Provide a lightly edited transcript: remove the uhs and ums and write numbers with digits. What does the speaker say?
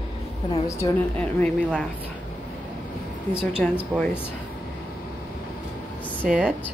When I was doing it, it made me laugh. These are Jen's boys. Sit.